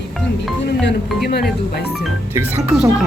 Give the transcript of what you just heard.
이쁜 음료는 보기만 해도 맛있어요. 되게 상큼상큼.